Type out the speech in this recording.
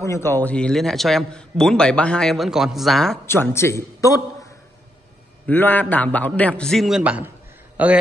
Có nhu cầu thì liên hệ cho em. 4732 em vẫn còn, giá chuẩn chỉ tốt, loa đảm bảo đẹp zin nguyên bản. Ok.